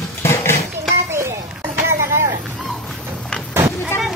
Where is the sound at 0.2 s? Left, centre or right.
Left.